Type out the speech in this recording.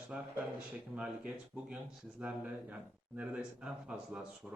Ben diş hekimi Ali Geç. Bugün sizlerle yani neredeyse en fazla soru